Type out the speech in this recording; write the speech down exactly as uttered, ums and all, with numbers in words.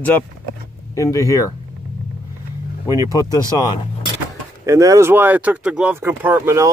Up into here when you put this on. And that is why I took the glove compartment out.